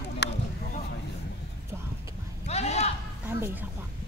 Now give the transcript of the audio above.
Tan bei sa khua.